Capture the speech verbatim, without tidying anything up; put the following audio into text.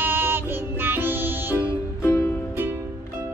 빛나리.